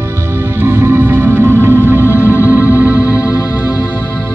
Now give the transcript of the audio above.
(no speech)